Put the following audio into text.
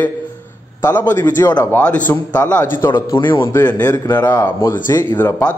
தளபதி விஜயோட வாரிசும் தல அஜித்தோட துணியும் வந்து நேருக்கு நேராக மோதிச்சு. இதில்.